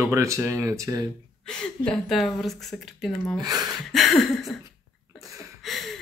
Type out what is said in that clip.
Добре, че иначе. Да, тая връзка се крепи на мама.